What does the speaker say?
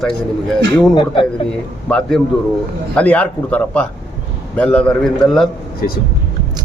ಇದೆ ನಿಮಗೆ, ನೀವು ನೋಡ್ತಾ ಇದ್ದೀರಿ ಮಾಧ್ಯಮದವರು. ಅಲ್ಲಿ ಯಾರು ಕೊಡ್ತಾರಪ್ಪ? ಬೆಲ್ಲದ ಅರವಿಂದ್ ಬೆಲ್ಲದ್.